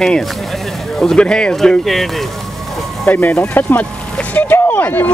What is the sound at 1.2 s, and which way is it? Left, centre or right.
A man's voice, centre.